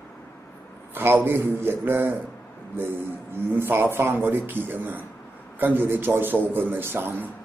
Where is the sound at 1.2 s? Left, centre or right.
Right.